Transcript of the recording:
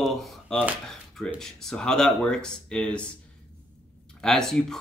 Up bridge. So how that works is as you